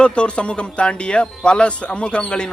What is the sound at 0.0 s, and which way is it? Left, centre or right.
Speech, left.